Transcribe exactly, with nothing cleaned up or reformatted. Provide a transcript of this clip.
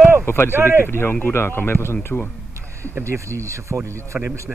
Hvorfor er det så vigtigt for de her unge gutter at komme med på sådan en tur? Jamen det er fordi, så får de lidt fornemmelsen.